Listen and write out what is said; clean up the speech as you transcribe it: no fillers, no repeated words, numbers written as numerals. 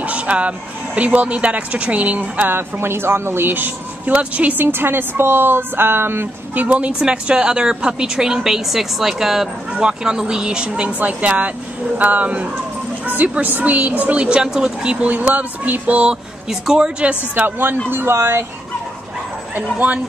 But he will need that extra training from when he's on the leash. He loves chasing tennis balls. He will need some extra other puppy training basics like walking on the leash and things like that. Super sweet. He's really gentle with people. He loves people. He's gorgeous. He's got one blue eye and one